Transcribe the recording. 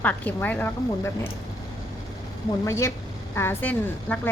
ปักเข็มไว้แล้วเราก็หมุนแบบนี้ หมุนมาเย็บเส้นรักแร้